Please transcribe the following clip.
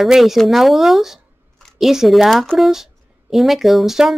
Hice una U2, hice la cruz y me quedó un son.